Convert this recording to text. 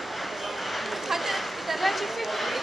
Hadi.